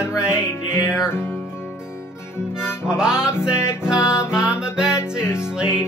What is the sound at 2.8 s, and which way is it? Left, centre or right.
Music, centre.